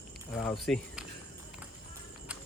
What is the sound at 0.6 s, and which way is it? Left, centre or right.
Speech, centre.